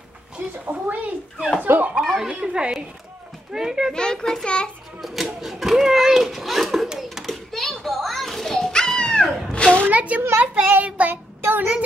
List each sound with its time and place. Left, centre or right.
0.4 s a sound: right
2.1 s speech: centre
3.9 s a child's voice: centre
5.0 s a child's voice: centre
7.2 s children playing: centre; by 9.8 s left
9.8 s child singing: right